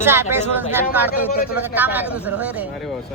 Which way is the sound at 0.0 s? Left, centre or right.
Centre.